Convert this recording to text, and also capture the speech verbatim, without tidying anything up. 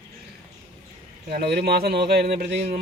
കാരണം ഒരു മാസം നോക്കാതിരുന്നപ്പോഴത്തേക്കും.